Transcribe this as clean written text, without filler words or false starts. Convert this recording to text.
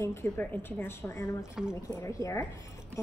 Cooper, International Animal Communicator here.